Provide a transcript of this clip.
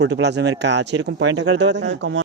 প্রোটোপ্লাজমের কাজ, এরকম পয়েন্ট আকারে দেওয়া থাকে। কমন।